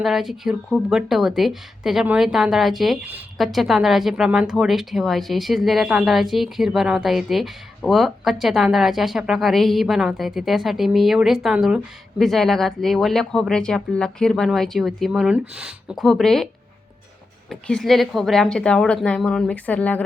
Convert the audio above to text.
तांदळाची खीर खूप घट्ट होते, त्याच्यामुळे कच्च्या तांदळाचे प्रमाण थोडेच ठेवायचे. शिजलेल्या तांदळाची खीर बनवता येते व कच्च्या तांदळाची अशा प्रकारेही बनवता येते. त्यासाठी मी एवढेच तांदूळ भिजायला घातले. ओल्या खोबऱ्याची आपल्याला खीर बनवायची होती म्हणून खिसलेले खोबरे आमच्या इथं आवडत नाही म्हणून मिक्सरला.